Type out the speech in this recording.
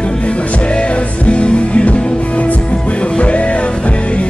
Give a chance to you. With a friend.